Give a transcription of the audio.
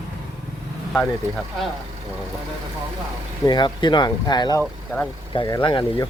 นี่ติครับ เออ อ๋อ เดินตะของเปล่า นี่ครับพี่น้องอายเรากำลังอันนี้อยู่